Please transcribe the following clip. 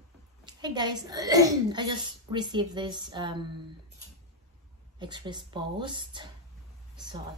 Hey guys, I just received this express post, so I